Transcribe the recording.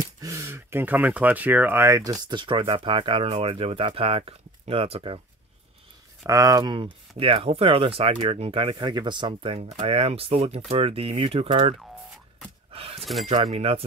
can come in clutch here. I just destroyed that pack. I don't know what I did with that pack. No, that's okay. Yeah, hopefully our other side here can kind of give us something. I am still looking for the Mewtwo card. It's going to drive me nuts.